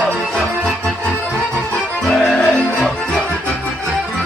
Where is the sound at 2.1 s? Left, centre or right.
Centre.